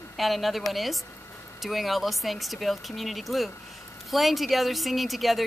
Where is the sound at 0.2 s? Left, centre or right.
Centre.